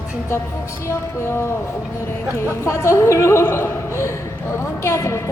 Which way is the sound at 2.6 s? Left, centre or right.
Left.